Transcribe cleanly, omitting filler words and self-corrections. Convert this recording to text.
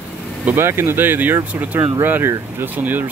But back in the day, the Earps would have turned right here, just on the other